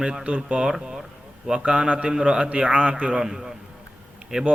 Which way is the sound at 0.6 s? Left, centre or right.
Centre.